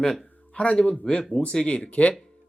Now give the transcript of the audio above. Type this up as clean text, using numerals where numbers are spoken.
하나님은 왜 모세에게 이렇게